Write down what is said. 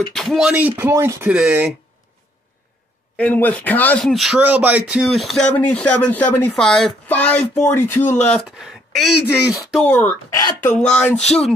20 points today. And Wisconsin trail by 2, 77-75, 5:42 left. AJ Storr at the line shooting.